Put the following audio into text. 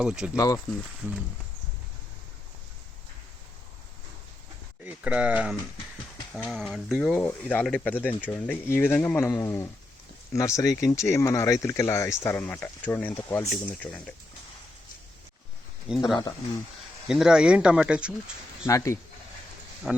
వచ్చుద్ది. బాగా వస్తుంది. ఇక్కడ డియో ఇది ఆల్రెడీ పెద్దదని చూడండి. ఈ విధంగా మనము నర్సరీకించి మన రైతులకి ఇలా ఇస్తారనమాట. చూడండి ఎంత క్వాలిటీ ఉందో చూడండి. ఇందిరా. టమాటా. ఇందిరా ఏం టమాటా చూపించు. నాటి.